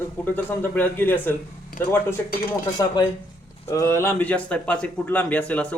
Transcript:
कुठं जर समजा बिळात गेली असेल तर वाटू शकतं की मोठा साप आहे, लांबी जास्त आहे, 5-1 फूट लांबी असेल असं.